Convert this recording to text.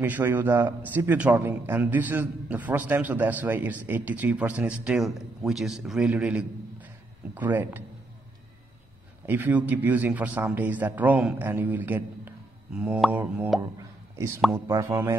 Me show you the CPU throttling, and this is the first time, so that's why it's 83% still, which is really really great. If you keep using for some days that ROM, and you will get more smooth performance.